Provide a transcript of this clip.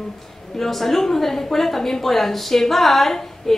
los alumnos de las escuelas también puedan llevar